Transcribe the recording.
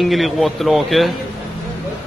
Yengillik qilyaptilar aka.